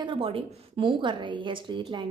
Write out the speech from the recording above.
अगर body move कर रही है स्ट्रेट लाइन।